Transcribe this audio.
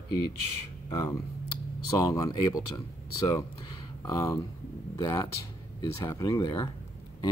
Each song on Ableton. So that is happening there.